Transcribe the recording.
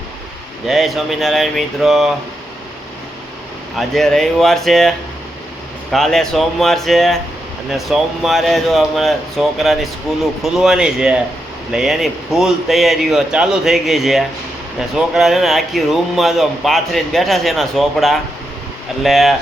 જય સ્વામિનારાયણ મિત્રો. આજે રવિવાર છે, કાલે સોમવાર છે અને સોમવારે જો અમારા છોકરાની સ્કૂલો ખુલવાની છે, એટલે એની ફૂલ તૈયારીઓ ચાલુ થઈ ગઈ છે. અને છોકરા છે ને આખી રૂમમાં જો આમ પાથરીને બેઠા છે એના ચોપડા, એટલે.